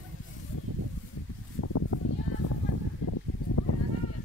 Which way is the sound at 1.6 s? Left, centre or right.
Left.